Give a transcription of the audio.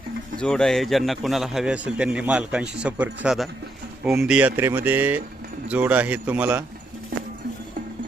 जोड आहे. ज्यांना कोणाला हवे असेल त्यांनी मालकांशी संपर्क साधा. उमदी यात्रेमध्ये जोड आहे तुम्हाला.